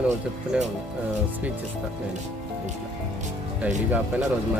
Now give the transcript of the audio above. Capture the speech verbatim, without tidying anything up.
చెప్తూనే ఉంటా, స్పీచ్ ఇస్తాను నేను ఇంట్లో. డైలీ కాకపోయినా రోజు.